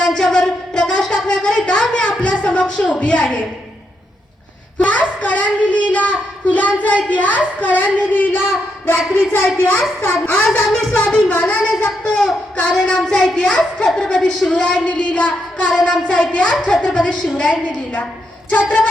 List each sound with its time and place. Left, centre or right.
0.0 s music: centre
4.8 s speech: centre
10.7 s speech: centre
12.1 s speech: centre